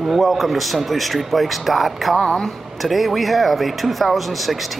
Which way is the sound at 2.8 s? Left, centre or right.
Centre.